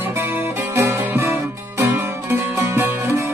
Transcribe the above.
(no speech)